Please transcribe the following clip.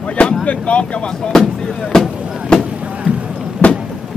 พยายามเคลื่อนกองจังหวะกองตีเลย